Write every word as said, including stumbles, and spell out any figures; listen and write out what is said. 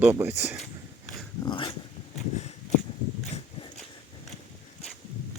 Подобається.